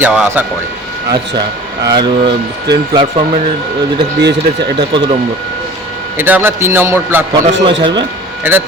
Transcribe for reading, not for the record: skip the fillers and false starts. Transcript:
যাওয়া আসা করে। আচ্ছা, আর ট্রেন প্ল্যাটফর্মের যেটা দিয়েছে এটা কত নম্বর? এটা আপনার 3 নম্বর প্ল্যাটফর্ম। কটার সময় ছাড়বে? এটা।